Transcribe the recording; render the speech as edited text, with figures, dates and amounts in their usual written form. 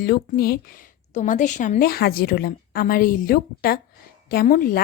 Look নিয়ে তোমাদের সামনে হাজির হলাম। আমার এই লুকটা কেমন?